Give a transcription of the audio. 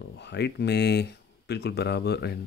तो हाइट में बिल्कुल बराबर एंड।